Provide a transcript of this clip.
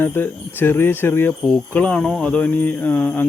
അതിനകത്ത് ചെറിയ ചെറിയ പൂക്കളാണോ അതോ ഇനി